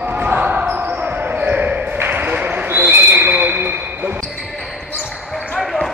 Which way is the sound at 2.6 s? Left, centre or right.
Right.